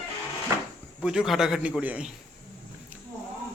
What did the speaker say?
প্রচুর খাটাখাটনি করি আমি।